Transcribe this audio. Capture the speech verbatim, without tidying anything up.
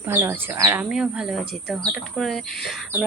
ভালো আছো, আর আমিও ভালো আছি। তো হঠাৎ করে আমরা।